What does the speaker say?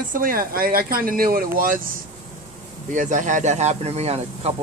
Instantly, I kind of knew what it was because I had that happen to me on a couple.